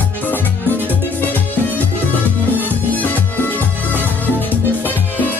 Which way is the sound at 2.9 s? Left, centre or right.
Left.